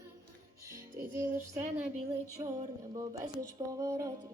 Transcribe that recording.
Ти ділиш все на біле й чорне, бо безліч поворотів.